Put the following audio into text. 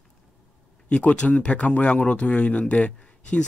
이 꽃은 백합 모양으로 두어 있는데 흰.